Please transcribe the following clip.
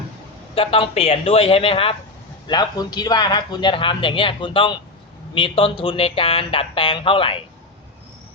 ก็ต้องเปลี่ยนด้วยใช่ไหมครับ แล้วคุณคิดว่าถ้าคุณจะทำอย่างเงี้ย คุณต้อง มีต้นทุนในการดัดแปลงเท่าไหร่